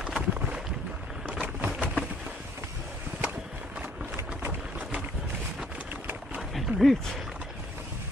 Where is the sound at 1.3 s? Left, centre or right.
Centre.